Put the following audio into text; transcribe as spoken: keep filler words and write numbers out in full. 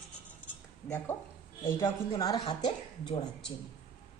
দেখো, এইটাও কিন্তু ওনার হাতে জোড়ার চেন।